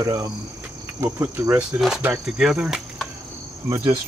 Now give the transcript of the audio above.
But we'll put the rest of this back together. I'm gonna just